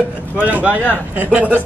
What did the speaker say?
Gua yang bayar.